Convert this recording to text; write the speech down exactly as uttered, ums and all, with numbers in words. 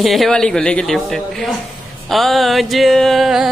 ये वाली खुलेगी लिफ्ट आज।